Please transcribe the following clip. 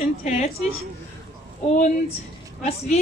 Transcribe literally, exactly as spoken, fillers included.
Tätig. Und was wir